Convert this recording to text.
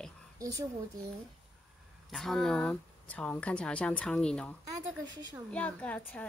也是蝴蝶。然后呢，虫看起来好像苍蝇哦。啊，这个是什么？那个虫。